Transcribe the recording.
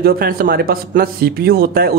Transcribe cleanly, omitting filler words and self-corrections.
जो फ्रेंड्स हमारे पास अपना CPU होता है।